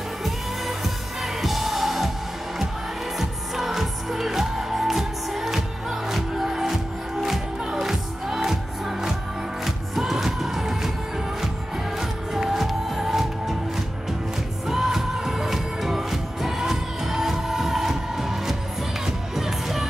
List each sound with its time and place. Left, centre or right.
0.2 s music: centre
3.2 s music: centre
12.0 s music: centre
14.7 s music: centre